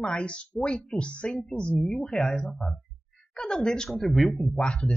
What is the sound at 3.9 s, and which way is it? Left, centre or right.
Speech, centre.